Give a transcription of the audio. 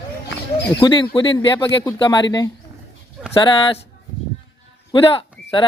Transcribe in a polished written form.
કૂદીને કૂદીને, બે પગે કૂદકા મારીને. સરસ, કૂદો, સરસ.